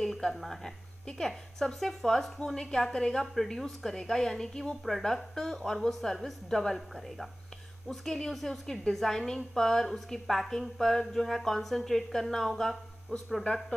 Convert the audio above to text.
करना है, ठीक है। सबसे फर्स्ट वो उन्हें क्या करेगा, प्रोड्यूस करेगा, यानी कि वो प्रोडक्ट और वो सर्विस डेवलप करेगा। उसके लिए उसे उसकी डिज़ाइनिंग पर, उसकी पैकिंग पर जो है कॉन्सेंट्रेट करना होगा, उस प्रोडक्ट।